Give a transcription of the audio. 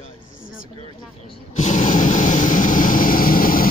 Security.